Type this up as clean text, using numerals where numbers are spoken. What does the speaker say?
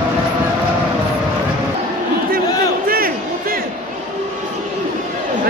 Montez, montez, montez, montez.